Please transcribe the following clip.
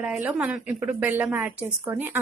కడాయిలో మనం ఇప్పుడు బెల్లం యాడ్ చేసుకొని.